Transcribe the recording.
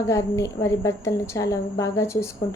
గారిని వారి భర్తలను చాలా బాగా చూసుకుంటూ.